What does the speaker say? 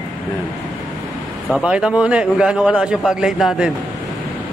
Ayan. So, pakita mo ulit kung gaano kalakas yung fog light natin.